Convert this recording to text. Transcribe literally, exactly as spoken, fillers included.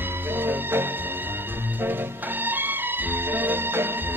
(no speech)